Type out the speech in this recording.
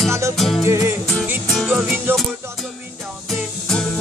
Lot koute, ki tou to vinn, to kontan, to vinn danse.